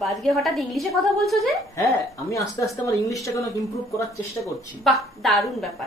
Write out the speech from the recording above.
আজকে হঠাৎ ইংলিশে কথা বলছো যে? হ্যাঁ, আমি আস্তে আস্তে আমার ইংলিশটাকে অনেক ইমপ্রুভ করার চেষ্টা করছি। বাহ, দারুণ ব্যাপার।